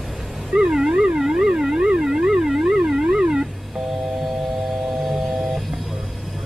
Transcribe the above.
(no speech)